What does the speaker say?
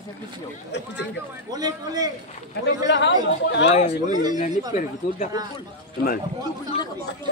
Gaya sila, nanipir, gitudak. Naman.